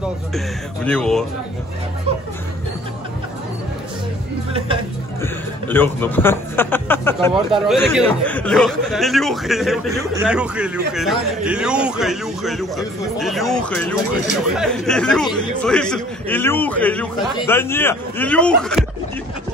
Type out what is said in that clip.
В него. Лех, ну. Лех, Илюха, Илюха, Илюха, Илюха, Илюха, Илюха, Илюха, Илюха, Илюха, Илюха, слышишь? Илюха, Илюха, да не, Илюха.